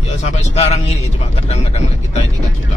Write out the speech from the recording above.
Ya sampai sekarang ini, cuma kadang-kadang kita ini kan juga.